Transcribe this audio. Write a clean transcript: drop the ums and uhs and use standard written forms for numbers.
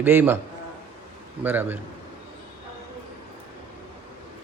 બેયમાં, બરાબર.